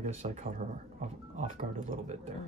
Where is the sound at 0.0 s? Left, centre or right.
Right.